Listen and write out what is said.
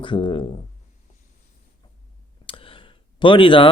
버리다.